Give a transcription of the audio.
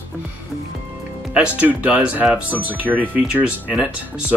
S2 does have some security features in it.